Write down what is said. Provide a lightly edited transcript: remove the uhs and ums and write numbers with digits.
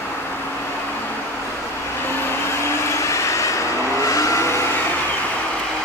(no speech)